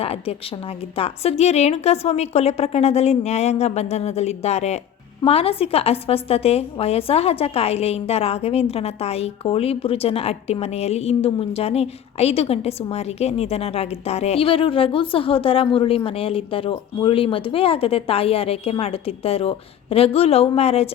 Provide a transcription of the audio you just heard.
ಅಧ್ಯಕ್ಷನಾಗಿದ್ದ. ಸದ್ಯ ರೇಣುಕಾಸ್ವಾಮಿ ಕೊಲೆ ಪ್ರಕರಣದಲ್ಲಿ ನ್ಯಾಯಾಂಗ ಬಂಧನದಲ್ಲಿದ್ದಾರೆ. ಮಾನಸಿಕ ಅಸ್ವಸ್ಥತೆ, ವಯೋಸಹಜ ಕಾಯಿಲೆಯಿಂದ ರಾಘವೇಂದ್ರನ ತಾಯಿ ಕೋಳಿಬುರುಜನಹಟ್ಟಿ ಮನೆಯಲ್ಲಿ ಇಂದು ಮುಂಜಾನೆ 5 ಗಂಟೆ ಸುಮಾರಿಗೆ ನಿಧನರಾಗಿದ್ದಾರೆ. ಇವರು ರಘು ಸಹೋದರ ಮುರಳಿ ಮನೆಯಲ್ಲಿದ್ದರು. ಮುರಳಿ ಮದುವೆಯಾಗದೆ ತಾಯಿ ಆರೈಕೆ ಮಾಡುತ್ತಿದ್ದರು. Raghu love marriage.